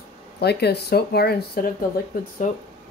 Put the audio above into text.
Like a soap bar instead of the liquid soap.